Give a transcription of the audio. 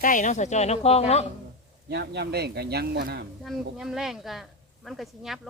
ใกล้เนาะสาวจอยเนาะคลองเนาะ ยามแล้งก็ยังบ่น้ำ ยามแล้งก็มันก็สิยับ